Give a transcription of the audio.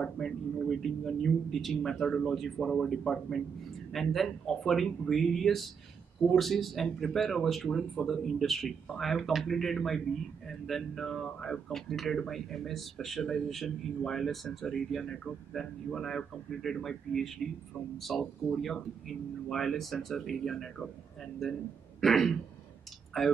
Department, innovating a new teaching methodology for our department, and then offering various courses and prepare our student for the industry. I have completed my BE and then I have completed my MS specialization in wireless sensor area network. Then even I have completed my PhD from South Korea in wireless sensor area network, and then I have